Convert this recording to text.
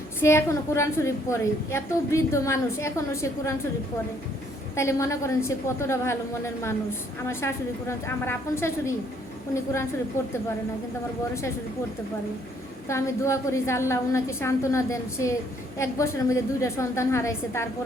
সে এখনও কোরআন শরীফ পড়ে। এত বৃদ্ধ মানুষ, এখনও সে কোরআন শরীফ পড়ে। তাহলে মনে করেন সে কতটা ভালো মনের মানুষ। আমার শাশুড়ি কোরআন, আমার আপন শাশুড়ি উনি কোরআন শরীফ পড়তে পারে না, কিন্তু আমার বড় শাশুড়ি পড়তে পারে। তো আমি দোয়া করি যে আল্লাহ ওনাকে সান্ত্বনা দেন। সে এক বছরের মধ্যে দুইটা সন্তান হারাইছে, তারপর।